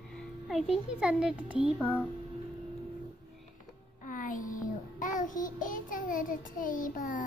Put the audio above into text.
I think he's under the table. Are you? Oh, he is under the table.